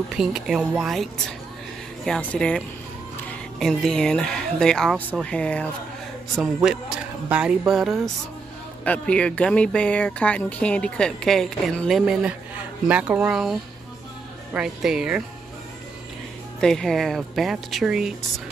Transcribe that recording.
Pink and white. Y'all see that? And then they also have some whipped body butters up here. Gummy bear, cotton candy cupcake, and lemon macaron right there. They have bath treats.